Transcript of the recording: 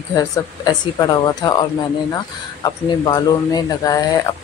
घर सब ऐसे ही पड़ा हुआ था और मैंने ना अपने बालों में लगाया है।